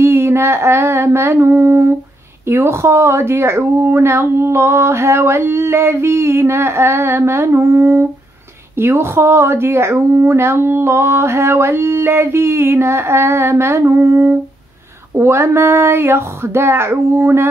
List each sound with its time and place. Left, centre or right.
0.0 s humming: right
2.4 s speech: right